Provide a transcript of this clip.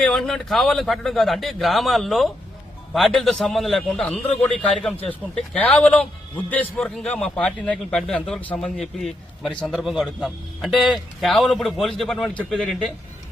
ఏమంటున్నా కావాలని పెట్టడం కాదు, అంటే గ్రామాల్లో పార్టీలతో సంబంధం లేకుండా అందరూ కూడా ఈ కార్యక్రమం చేసుకుంటే కేవలం ఉద్దేశపూర్వకంగా మా పార్టీ నాయకులు పెట్టడం ఎంతవరకు సంబంధం చెప్పి మరి సందర్భంగా అడుగుతున్నాం. అంటే కేవలం ఇప్పుడు పోలీస్ డిపార్ట్మెంట్ చెప్పేది ఏంటంటే